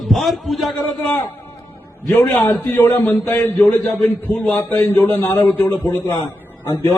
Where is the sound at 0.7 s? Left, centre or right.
Left.